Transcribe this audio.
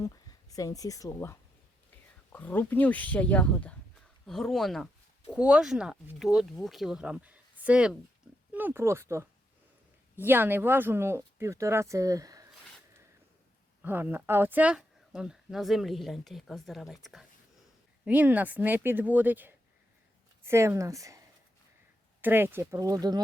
Сенсі слова. Крупнюща ягода. Грона кожна до 2 кг. Це, ну, просто я не важу, ну, півтора це гарно. А оця, он, на землі гляньте, яка здоровецька. Він нас не підводить. Це в нас третє плодоношення.